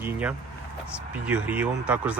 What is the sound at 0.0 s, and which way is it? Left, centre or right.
Speech, centre.